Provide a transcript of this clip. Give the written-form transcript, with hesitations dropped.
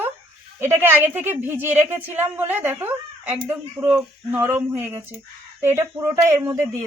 এটাকে আগে থেকে ভিজিয়ে রেখেছিলাম বলে দেখো একদম পুরো নরম হয়ে গেছে। তো এটা পুরোটা এর মধ্যে দিয়ে।